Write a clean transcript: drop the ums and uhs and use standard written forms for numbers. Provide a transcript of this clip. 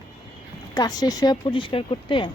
কাজ শেষ হয়ে পরিষ্কার করতে।